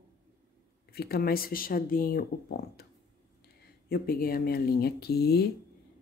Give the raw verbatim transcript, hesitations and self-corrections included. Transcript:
Fica mais fechadinho o ponto. Eu peguei a minha linha aqui.